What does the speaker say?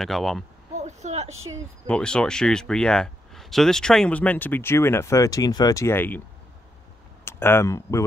To go on. What we saw at Shrewsbury. What we saw at Shrewsbury, yeah. So this train was meant to be due in at 13:38. We were